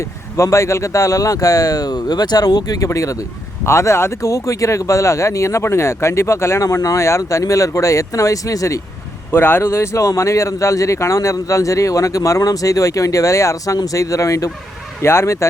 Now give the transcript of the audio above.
பம்பாய் கல்கத்தாலெல்லாம் விபச்சாரம் ஊக்குவிக்கப்படுகிறது. அதுக்கு ஊக்குவிக்கிறதுக்கு பதிலாக நீங்கள் என்ன பண்ணுங்கள், கண்டிப்பாக கல்யாணம் பண்ணணும். யாரும் தனிமையில் இருக்கக்கூடாது. எத்தனை வயசுலையும் சரி, ஒரு 60 வயசில் உன் மனைவி இறந்துட்டாலும் சரி, கணவன் இறந்துட்டாலும் சரி, உனக்கு மறுமணம் செய்து வைக்க வேண்டிய வேலையை அரசாங்கம் செய்து தர வேண்டும். யாருமே.